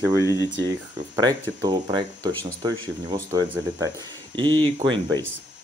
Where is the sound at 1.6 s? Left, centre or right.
Centre.